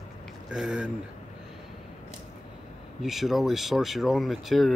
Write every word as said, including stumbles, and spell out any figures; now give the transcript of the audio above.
And you should always source your own material.